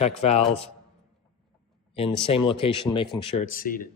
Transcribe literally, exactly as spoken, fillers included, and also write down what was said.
Check valve in the same location, making sure it's seated.